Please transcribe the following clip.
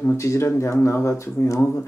뭐 지질한 대학 나와가지고 영어.